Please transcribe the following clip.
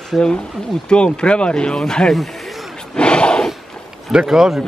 Se u tom prevario, onaj. De kaži.